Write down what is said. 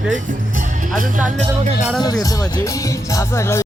Fix. अजून चालले तर मग काय काढायलाच घेतले पाहिजे असं सगळं.